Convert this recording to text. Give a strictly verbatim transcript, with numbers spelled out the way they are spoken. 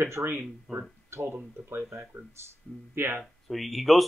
A dream, or told him to play it backwards. Yeah. So he, he goes.